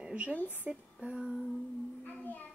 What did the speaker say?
Je ne sais pas.